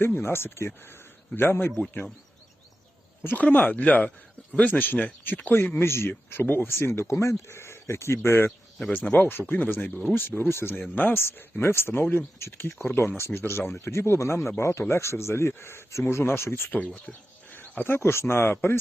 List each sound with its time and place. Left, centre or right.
0.0 s speech: left
3.2 s speech: left
5.8 s speech: left
10.9 s speech: left
11.2 s speech: left
16.7 s speech: left